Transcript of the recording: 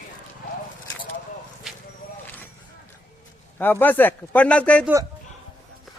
हा, बस, पडणार काय तू?